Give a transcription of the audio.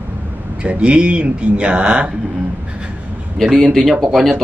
Jadi intinya pokoknya.